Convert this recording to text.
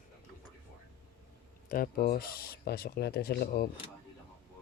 Tapos, pasok natin sa loob.